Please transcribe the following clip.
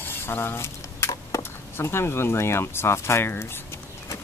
Ta-da. Sometimes when the soft tires